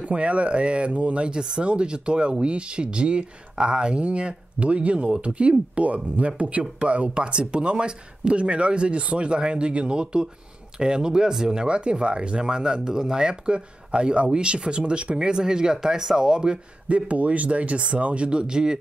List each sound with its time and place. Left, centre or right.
0.0 s speech: right
4.0 s speech: right; by 16.2 s centre
16.2 s speech: right
16.9 s speech: right